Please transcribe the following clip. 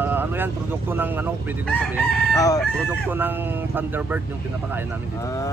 Ano yan, produkto ng ano, pwede kong sabihin. Produkto ng Thunderbird yung pinapakain namin dito.